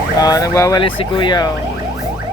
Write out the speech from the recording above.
Ah, nagwawalis si Kuya, oh.